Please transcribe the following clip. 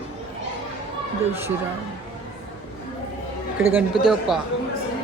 जय श्रीराम. इकडे गणपती बाप्पा.